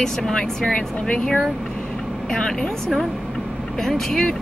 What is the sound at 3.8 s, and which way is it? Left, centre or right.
Speech, centre.